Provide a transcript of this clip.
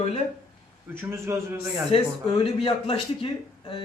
Öyle. Üçümüz göz göze geldik orada. Ses öyle bir yaklaştı ki.